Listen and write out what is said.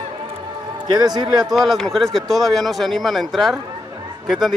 ¿Qué decirle a todas las mujeres que todavía no se animan a entrar? ¿Qué tan